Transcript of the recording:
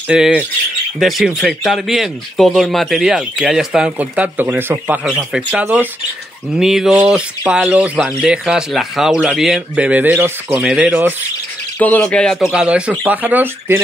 Desinfectar bien todo el material que haya estado en contacto con esos pájaros afectados, nidos, palos, bandejas, la jaula bien, bebederos, comederos, todo lo que haya tocado a esos pájaros tiene.